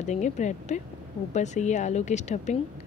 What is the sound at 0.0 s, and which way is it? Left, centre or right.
A woman's voice, centre.